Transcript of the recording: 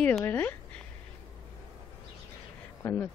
¿Verdad? Cuando